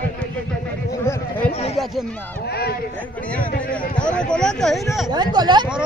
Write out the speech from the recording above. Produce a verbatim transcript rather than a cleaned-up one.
खेल।